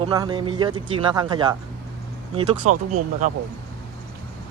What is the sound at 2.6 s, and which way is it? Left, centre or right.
Speech, right.